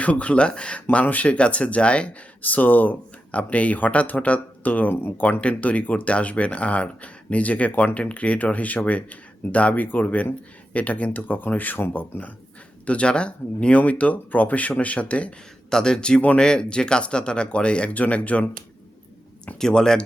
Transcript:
ভিডিওগুলা মানুষের কাছে যায়। সো আপনি এই হঠাৎ হঠাৎ তো কন্টেন্ট তৈরি করতে আসবেন আর নিজেকে কন্টেন্ট ক্রিয়েটর হিসেবে দাবি করবেন, এটা কিন্তু কখনোই সম্ভব না। তো যারা নিয়মিত প্রফেশনের সাথে তাদের জীবনে যে কাজটা তারা করে, একজন একজন কে বলে।